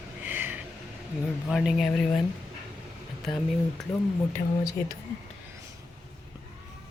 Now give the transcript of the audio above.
Good morning everyone. आता आम्ही उठलो मोठ्या मामाच्या इथून.